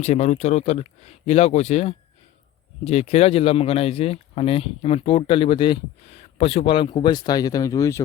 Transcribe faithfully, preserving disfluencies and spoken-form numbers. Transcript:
છે. મારું ચરોતર ઇલાકો છે, જે ખેડા જિલ્લામાં ગણાય છે અને એમાં ટોટલી બધે પશુપાલન ખૂબ જ થાય છે. તમે જોઈ શકો.